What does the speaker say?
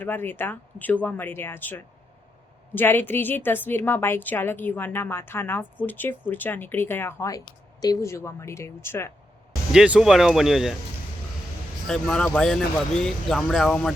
સારવાર લેતા જોવા મળી રહ્યા છે. જ્યારે ત્રીજી તસવીરમાં બાઇક ચાલક યુવાનના માથાના ફૂરચે ફૂરચા નીકળી ગયા હોય તેવું જોવા મળી રહ્યું છે. જે શું બનાવ બન્યો છે? સાહેબ, મારા ભાઈ અને ભાભી ગામડે આવવા માટે.